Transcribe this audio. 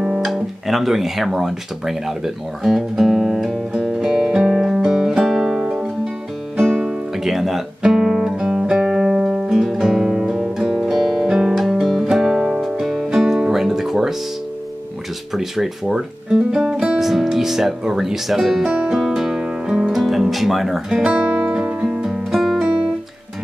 And I'm doing a hammer-on just to bring it out a bit more. Again, that. Right into the chorus, which is pretty straightforward. This is an E7 over an E7, then G minor.